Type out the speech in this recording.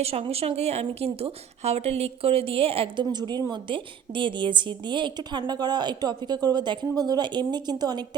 সঙ্গে সঙ্গেই আমি কিন্তু হাওয়াটা লিক করে দিয়ে একদম ঝুড়ির মধ্যে দিয়ে দিয়েছি। দিয়ে একটু ঠান্ডা করা একটু অপেক্ষা করবো। দেখেন বন্ধুরা, এমনি কিন্তু অনেকটা।